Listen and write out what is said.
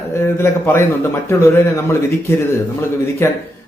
ഇതിലൊക്കെ പറയുന്നുണ്ട്, മറ്റുള്ളവരെ നമ്മൾ വിധിക്കരുത്, നമ്മൾ വിധിക്കാൻ